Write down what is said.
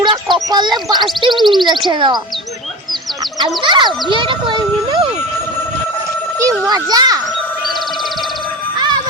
পুরো কপালে বাঁচতে মন যাচ্ছে না। আমি তো বিয়েটা করে নিলু, কি মজা।